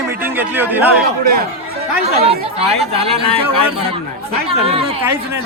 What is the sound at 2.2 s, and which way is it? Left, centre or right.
Speech, centre.